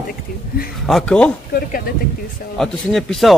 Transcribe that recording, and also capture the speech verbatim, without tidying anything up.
Detektív. Ako? Korka detektív sa volá. A to si nepísal.